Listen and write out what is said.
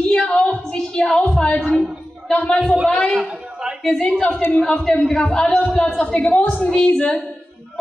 Hier auch sich hier aufhalten, nochmal vorbei. Wir sind auf dem Graf-Adolf-Platz, auf der großen Wiese.